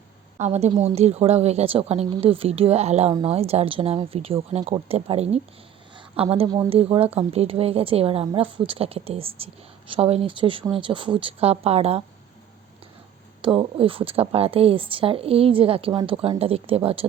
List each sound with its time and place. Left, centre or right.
0.3 s a woman's voice: right
13.4 s a woman's voice: right